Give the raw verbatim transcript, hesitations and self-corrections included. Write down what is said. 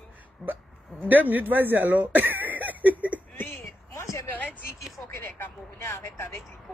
Bah, deux minutes, vas-y alors. Oui, moi j'aimerais dire qu'il faut que les Camerounais arrêtent avec.